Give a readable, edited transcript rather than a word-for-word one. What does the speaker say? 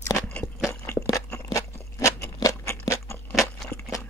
(no speech)